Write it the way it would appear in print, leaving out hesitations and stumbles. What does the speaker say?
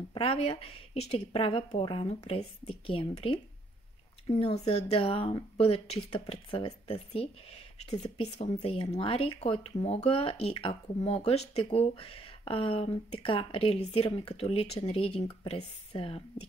Направя и ще ги правя по-рано през декември. Но за да бъда чиста пред съвестта си, ще записвам за януари, който мога и ако мога, ще го така реализираме като личен ридинг през